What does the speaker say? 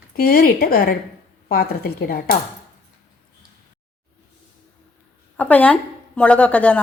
കീറിയിട്ട് വേറൊരു പാത്രത്തിലേക്ക് ഇടാം കേട്ടോ. അപ്പോൾ ഞാൻ മുളകൊക്കെ